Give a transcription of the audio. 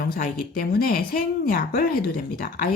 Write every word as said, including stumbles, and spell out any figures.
명사이기 때문에 생략을 해도 됩니다.